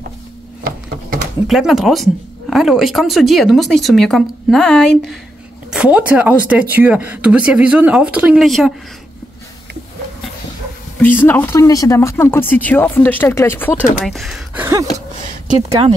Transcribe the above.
Bleib mal draußen. Hallo, ich komme zu dir. Du musst nicht zu mir kommen. Nein. Pfote aus der Tür. Du bist ja wie so ein Aufdringlicher. Wie so ein Aufdringlicher. Da macht man kurz die Tür auf und der stellt gleich Pfote rein. Geht gar nicht.